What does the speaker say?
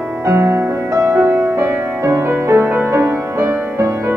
(no speech)